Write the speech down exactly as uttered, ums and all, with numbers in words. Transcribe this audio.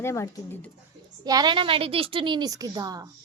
ಮಾಡ್ತಿದ್ದಿದ್ದು. ಯಾರಣ್ಣ ಮಾಡಿದ್ದು ಇಷ್ಟು? ನೀನು ಇಸ್ಕಿದ್ದ?